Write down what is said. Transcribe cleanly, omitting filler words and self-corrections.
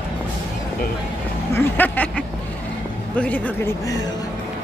Boogity boogity boo.